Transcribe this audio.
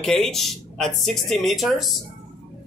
Cage at 60 meters.